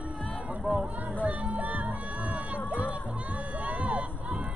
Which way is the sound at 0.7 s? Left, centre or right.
Right.